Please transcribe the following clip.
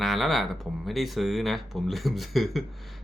นานแล้วแหละแต่ผมไม่ได้ซื้อนะ ผมลืมซื้อ